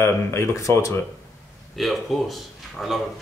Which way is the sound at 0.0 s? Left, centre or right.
Left.